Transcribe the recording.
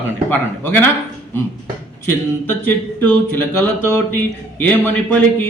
పాడండి, ఓకేనా? చింత చెట్టు చిలకలతోటి ఏమని పలికి.